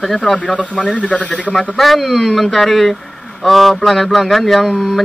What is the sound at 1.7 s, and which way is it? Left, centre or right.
A man's voice, centre.